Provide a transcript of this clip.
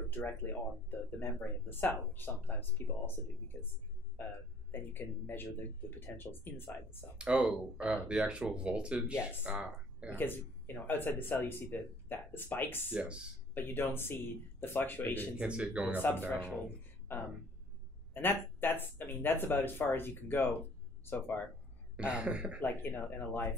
Directly on the membrane of the cell, which sometimes people also do because then you can measure the potentials inside the cell. Oh, the actual voltage? Yes. Ah, yeah. Because, you know, outside the cell you see the spikes. Yes. But you don't see the fluctuations. You can't see it going up and down. Subthreshold. And that's I mean, that's about as far as you can go so far, like in a live